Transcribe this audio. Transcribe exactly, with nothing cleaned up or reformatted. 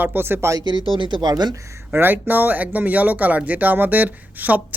পারপসে পাইকারিতেও নিতে পারবেন। Right now একদম ইয়েলো কালার, যেটা আমাদের সব।